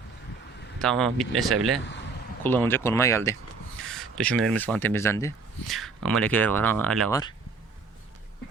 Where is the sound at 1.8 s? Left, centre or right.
Left.